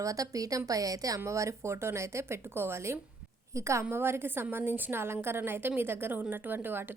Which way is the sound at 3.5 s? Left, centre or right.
Right.